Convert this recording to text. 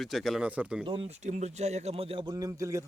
केला ना सर तुम्ही? दोन स्टीमच्या एकामध्ये आपण निमतेल घेतलं.